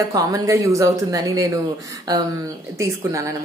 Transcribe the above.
Common గా use అవుతుందని నేను తీసుకున్నాను.